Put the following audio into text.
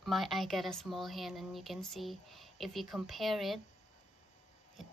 I got a small hand, and you can see if you compare it, it